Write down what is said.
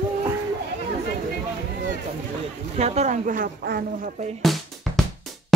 Diatur anggo HP, anu HP.